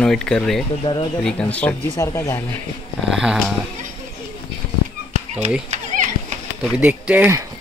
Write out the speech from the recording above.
Wait कर रहे हैं. तो दरवाजा रिकन्स्ट्रक्ट. पबजी सारखा झाला. हाँ, तो अभी देखते हैं.